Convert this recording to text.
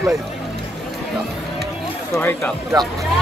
Leven. Ja. Zo heet dat? Ja.